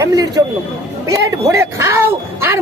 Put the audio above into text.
ফ্যামিলির জন্য পেট ভরে খাও আর।